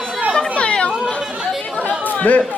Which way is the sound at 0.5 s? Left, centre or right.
Left.